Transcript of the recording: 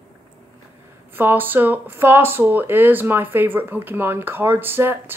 Fossil is my favorite Pokemon card set.